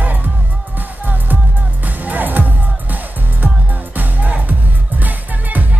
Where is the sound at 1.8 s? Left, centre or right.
Right.